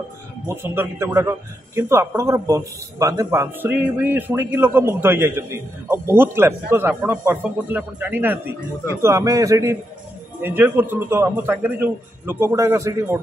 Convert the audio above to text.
ବହୁତ ସୁନ୍ଦର ଗୀତ ଗୁଡ଼ାକ। କିନ୍ତୁ ଆପଣଙ୍କର ମାନେ ବାଂଶୁରୀ ବି ଶୁଣିକି ଲୋକ ମୁଗ୍ଧ ହେଇଯାଇଛନ୍ତି ଆଉ ବହୁତ କ୍ଲାପ୍, because ଆପଣ ପରଫର୍ମ କରୁଥିଲେ, ଆପଣ ଜାଣିନାହାନ୍ତି, କିନ୍ତୁ ଆମେ ସେଇଠି ଏନ୍ଜୟ କରୁଥିଲୁ। ତ ଆମ ସାଙ୍ଗରେ ଯେଉଁ ଲୋକ ଗୁଡ଼ାକ ସେଇଠି।